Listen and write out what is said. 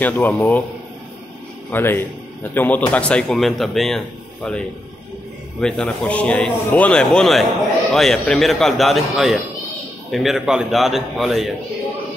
Do amor. Olha aí. Já tem um mototáxi aí comendo também, ó. Olha aí. Aproveitando a coxinha aí. Boa, não é? Boa, não é? Olha aí, primeira qualidade, olha aí. Primeira qualidade, olha aí.